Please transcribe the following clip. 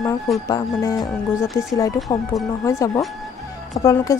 আমাৰ ফুলপাহ মানে গুজৰাটী চিলাইটো সম্পূৰ্ণ হৈ যাব। আপোনালোকে।